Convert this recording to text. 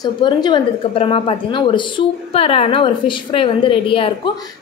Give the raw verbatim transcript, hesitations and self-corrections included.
So பொரிஞ்சு வந்ததுக்கப்புறமா பார்த்திங்கன்னா ஒரு சூப்பரான ஒரு ஃபிஷ் ஃப்ரை வந்து ரெடியாக இருக்கும்.